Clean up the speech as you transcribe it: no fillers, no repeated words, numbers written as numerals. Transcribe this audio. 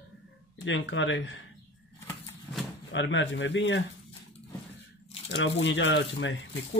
Vedem care ar merge mai bine. Erau bune de alea mai micuțe.